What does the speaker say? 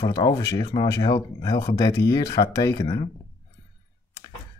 Voor het overzicht, maar als je heel, heel gedetailleerd gaat tekenen,